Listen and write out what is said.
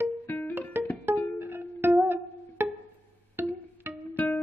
(no speech)